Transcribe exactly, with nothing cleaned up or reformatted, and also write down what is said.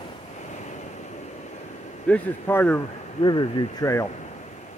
This is part of Riverview Trail.